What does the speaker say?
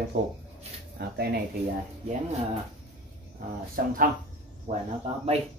Thuộc. Cây này thì dáng song thân và nó có bay.